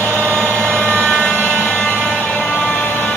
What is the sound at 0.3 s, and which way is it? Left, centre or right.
Vehicle, left.